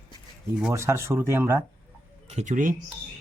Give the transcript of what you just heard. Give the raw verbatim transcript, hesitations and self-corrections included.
এই বর্ষার শুরুতে আমরা খিচুড়ি।